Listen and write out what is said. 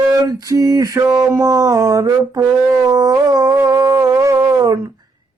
করছি সমর্পণ।